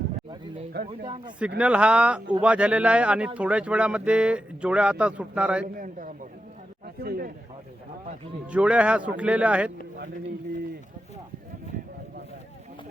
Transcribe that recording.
Signal हा उभा झालेला आहे आणि थोड्याच वेळामध्ये जोड्या आता सुटणार आहेत. जोड्या ह्या सुटलेल्या आहेत.